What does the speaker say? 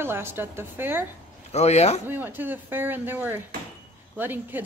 Last at the fair. Oh, yeah? We went to the fair and they were letting kids.